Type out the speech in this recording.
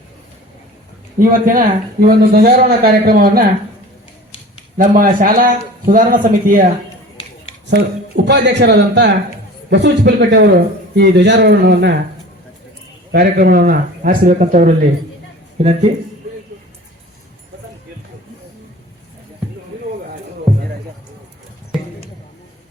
ಇವತ್ತಿನ ಈ ಒಂದು ಧ್ವಜಾರೋಹಣ ಕಾರ್ಯಕ್ರಮವನ್ನ ನಮ್ಮ ಶಾಲಾ ಸುಧಾರಣಾ ಸಮಿತಿಯ ಉಪಾಧ್ಯಕ್ಷರಾದಂಥ ಬಸವ ಚಿಪ್ಪಲಕಟ್ಟೆ ಅವರು ಈ ಧ್ವಜಾರೋಹಣವನ್ನ ಕಾರ್ಯಕ್ರಮವನ್ನು ಆರಿಸಬೇಕಂತ ಅವರಲ್ಲಿ ವಿನಂತಿ.